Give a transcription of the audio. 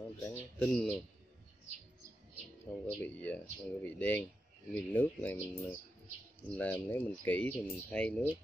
Trắng tinh luôn, không có bị đen. Vì nước này mình làm nếu mình kỹ thì mình thay nước.